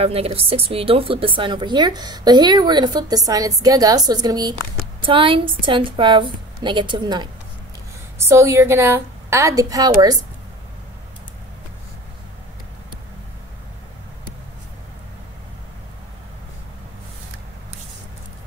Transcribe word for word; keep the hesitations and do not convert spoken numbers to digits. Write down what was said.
Of negative six. We don't flip the sign over here, but here we're going to flip the sign. It's giga, so it's going to be times ten to the power of negative nine. So you're going to add the powers.